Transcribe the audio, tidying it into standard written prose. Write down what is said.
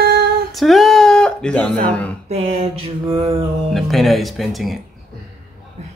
Ta-da! This is our main room. Bedroom. The painter is painting it.